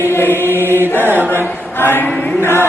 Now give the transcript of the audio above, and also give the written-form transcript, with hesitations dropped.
Yeidhavan Anna.